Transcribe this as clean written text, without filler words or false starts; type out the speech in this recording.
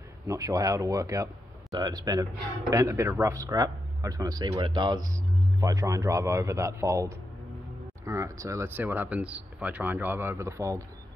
Not sure how it'll work out. So I just bent a bit of rough scrap. I just want to see what it does if I try and drive over that fold. Alright, so let's see what happens if I try and drive over the fold.